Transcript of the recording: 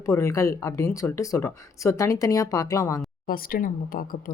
பொருள்கள் அப்படின்னு சொல்லிட்டு சொல்கிறோம். ஸோ தனித்தனியாக பார்க்கலாம் வாங்க. ஃபஸ்ட்டு நம்ம பார்க்க போகிறது.